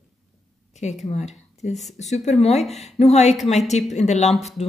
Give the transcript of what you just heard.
Kijk maar, het is super mooi. Nu ga ik mijn tip in de lamp doen.